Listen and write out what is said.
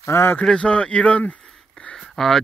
그래서 이런